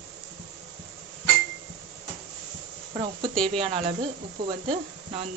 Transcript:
அப்புறம் உப்பு தேவையான அளவு உப்பு வந்து நான்.